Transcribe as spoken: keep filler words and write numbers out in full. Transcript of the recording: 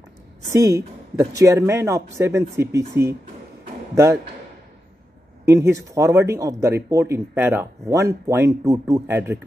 C. The chairman of seven C P C, the in his forwarding of the report in para one point two two had